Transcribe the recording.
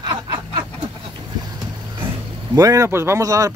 Bueno, pues vamos a dar